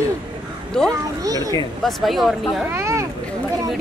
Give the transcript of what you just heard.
दो लड़के हैं। बस भाई, और नहीं। हाँ। बाकी।